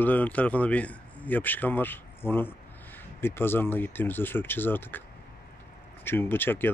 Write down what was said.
Burada ön tarafında bir yapışkan var. Onu bit pazarına gittiğimizde sökeceğiz artık. Çünkü bıçak ya.